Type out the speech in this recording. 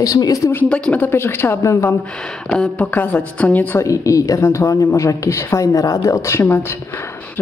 Jestem już na takim etapie, że chciałabym Wam pokazać co nieco i ewentualnie może jakieś fajne rady otrzymać.